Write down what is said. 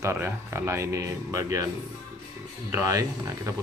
Putar ya, karena ini bagian dry. Nah, kita putar.